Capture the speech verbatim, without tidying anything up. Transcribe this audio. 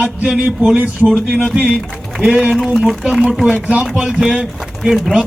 રાજ્યની પોલીસ છોડતી નથી. એ એનું મોટામાં મોટું એક્ઝામ્પલ છે કે ડ્રગ્સ.